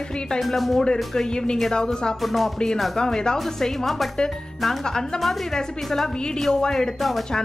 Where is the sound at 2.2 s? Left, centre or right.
Centre.